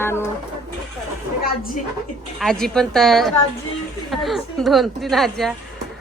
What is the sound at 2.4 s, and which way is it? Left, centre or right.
A woman's voice, centre.